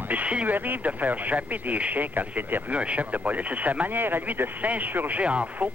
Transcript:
Puis s'il lui arrive de faire japper des chiens quand il interviewe un chef de police, c'est sa manière à lui de s'insurger en faux.